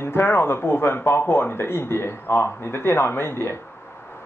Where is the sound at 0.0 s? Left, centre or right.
Left.